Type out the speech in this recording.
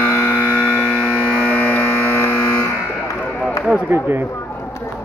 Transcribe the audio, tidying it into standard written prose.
That was a good game.